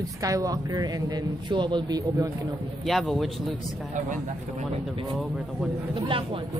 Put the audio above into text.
Skywalker, and then Shua will be Obi-Wan Kenobi. Yeah, but which Luke Skywalker? The one in the robe or the one in the black one?